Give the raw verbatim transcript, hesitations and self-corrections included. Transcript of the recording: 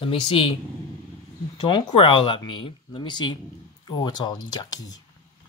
Let me see. Don't growl at me. Let me see. Oh, it's all yucky.